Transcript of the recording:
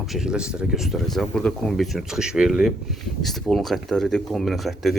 Şəkildə sizlərə göstərəcəm. Burada kombi üçün çıxış verilib. İstipolun xəttləridir, kombinin xəttidir.